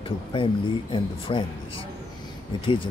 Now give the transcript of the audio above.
to family and friends. It is.